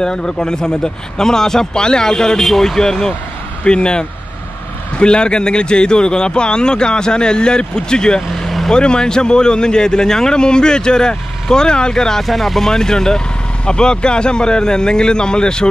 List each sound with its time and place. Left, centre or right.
0.0 s speech: centre
12.2 s speech: centre
12.7 s speech: centre